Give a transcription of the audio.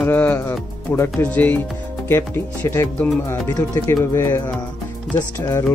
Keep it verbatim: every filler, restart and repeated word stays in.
আপনারা প্রোডাক্টের যেই ক্যাপটি সেটা একদম ভিতর থেকে এভাবে জাস্ট রোল।